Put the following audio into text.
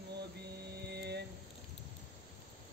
مبين.